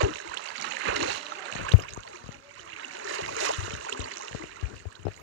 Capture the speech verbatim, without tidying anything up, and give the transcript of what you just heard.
(no speech)